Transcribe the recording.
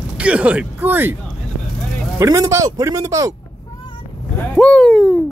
Good grief. Put him in the boat. Put him in the boat. Woo!